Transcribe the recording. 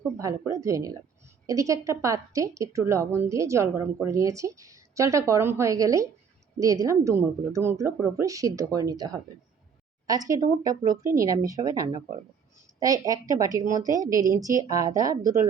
খুব ভালো করে ধুয়ে নিলাম। এদিকে একটা পাত্রে একটু লবণ দিয়ে জল গরম করে নিয়েছি। জলটা গরম হয়ে গেলেই দিয়ে দিলাম ডুমুরগুলো। ডুমুরগুলো পুরোপুরি সিদ্ধ করে নিতে হবে। আজকে ডুমুরটা পুরোপুরি নিরামিষভাবে রান্না করব। তাই একটা বাটির মধ্যে 1.5 ইঞ্চি আদা, দুটো।